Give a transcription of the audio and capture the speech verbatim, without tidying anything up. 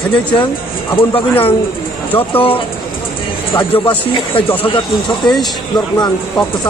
Khainai chwng aboni bagwi ang joto রাজ্যবাসী তাই দশ হাজার তিনশো তেইশ norokno ang kok.